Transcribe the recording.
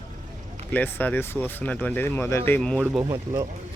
Place సాధిస్తూ వస్తున్నటువంటిది మొదటి 3 బహుమతుల్లో.